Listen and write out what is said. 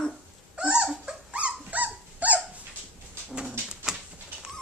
(no speech)